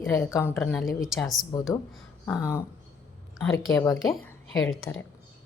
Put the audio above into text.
ಕೌಂಟ್ರ್ನಲ್ಲಿ ವಿಚಾರಿಸ್ಬೋದು, ಹರಕೆಯ ಬಗ್ಗೆ ಹೇಳ್ತಾರೆ.